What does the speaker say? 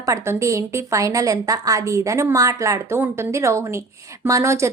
పడుతుంది, ఏంటి ఫైనల్ ఎంత, అది ఇదని మాట్లాడుతూ ఉంటుంది రోహిణి. మనోజ్.